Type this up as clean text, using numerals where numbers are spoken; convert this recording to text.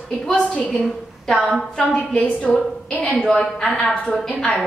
It was taken down from the Play Store in Android and App Store in iOS.